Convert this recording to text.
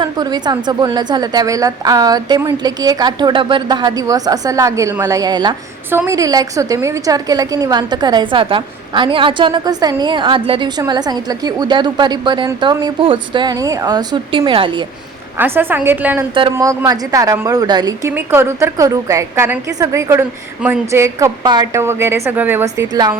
दिवसांपूर्वीच आमचं बोलणं झालं त्यावेळेला ते म्हटले की एक आठवडाभर 10 दिवस असं लागेल मला यायला. सो मी रिलॅक्स होते. मी विचार केला की निवांत करायचा आता. आणि अचानकच त्यांनी आदल्या दिवशी मला सांगितलं की उद्या दुपारीपर्यंत मी पोहोचतोय आणि सुट्टी मिळाली आहे. असं सांगितल्यानंतर मग माझी तारांबळ उडाली की मी करू तर करू काय, कारण की सगळीकडून म्हणजे कपाट वगैरे सगळं व्यवस्थित लावून.